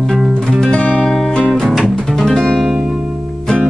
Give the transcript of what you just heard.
(no speech)